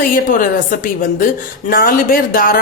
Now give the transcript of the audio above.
செய்ய போற ரெசிபி வந்து 4 பேர்.